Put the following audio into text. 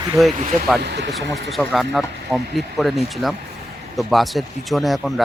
হয়ে গেছে, বাড়ির থেকে সমস্ত সব রান্না কমপ্লিট করে নিয়েছিলাম। তো বাসের পিছনে এখন।